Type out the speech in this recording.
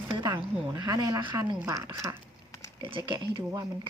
ซื้อต่างหูนะคะ ในราคา 1 บาทค่ะ เดี๋ยวจะแกะให้ดูว่ามัน